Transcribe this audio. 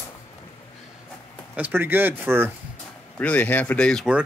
That's pretty good for really a half a day's work.